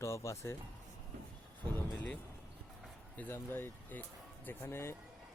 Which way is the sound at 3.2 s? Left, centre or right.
Left.